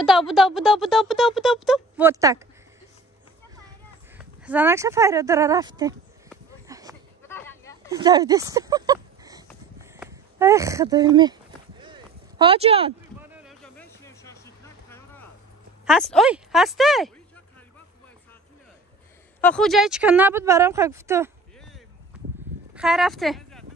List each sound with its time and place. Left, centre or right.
0.0 s speech: centre
4.2 s speech: centre
6.7 s sheep: centre
7.2 s a sound: centre
7.9 s speech: centre
11.8 s a sound: centre
13.2 s a sound: centre
15.8 s speech: centre
19.4 s speech: centre
22.8 s speech: centre